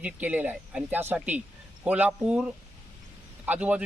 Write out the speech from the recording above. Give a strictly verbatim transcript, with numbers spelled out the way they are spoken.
केलेलं आहे आणि त्यासाठी कोल्हापूर आजूबाजू.